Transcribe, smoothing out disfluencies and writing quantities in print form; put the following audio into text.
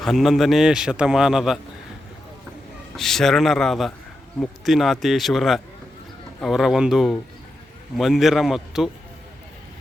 11ನೇ ಶತಮಾನದ ಶರಣರಾದ ಮುಕ್ತಿನಾಥೇಶ್ವರ ಅವರ ಒಂದು ಮಂದಿರ ಮತ್ತು.